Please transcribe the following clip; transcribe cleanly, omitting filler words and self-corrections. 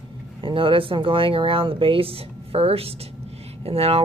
And notice I'm going around the base first, and then I'll